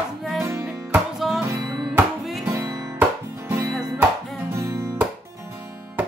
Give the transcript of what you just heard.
And it goes on. The movie has no end.